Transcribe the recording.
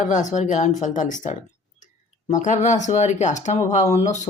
రాశి వారికి ఎలాంటి ఫలితాలు ఇస్తాడు? మకర రాశి వారికి అష్టమ భావంలో.